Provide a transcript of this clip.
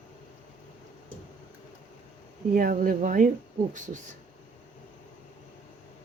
Я вливаю уксус.